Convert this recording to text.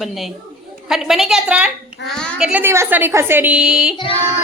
બંને બની ગયા ત્રણ? કેટલી દીવાસળી ખસેડી?